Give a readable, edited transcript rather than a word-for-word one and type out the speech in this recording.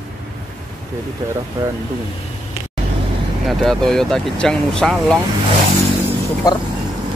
Jadi daerah Bandung. Ini ada Toyota Kijang Nusa Long Super.